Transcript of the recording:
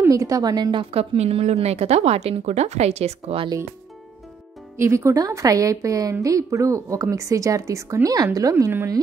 మిగతా 1.5 కప్ మినుములు ఉన్నాయి కదా, వాటిని కూడా ఫ్రై చేసుకోవాలి. ఇవి కూడా ఫ్రై అయిపోయాయండి. ఇప్పుడు ఒక మిక్సీ జార్ తీసుకొని అందులో మినుముల్ని